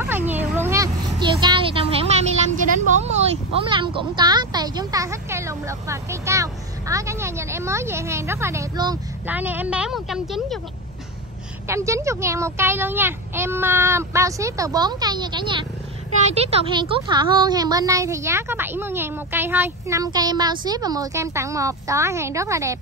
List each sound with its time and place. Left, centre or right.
0.0 s a sound: centre
2.9 s speech: right; by 10.6 s centre
11.6 s a woman's voice: centre